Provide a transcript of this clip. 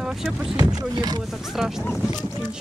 Вообще почти ничего не было так страшно.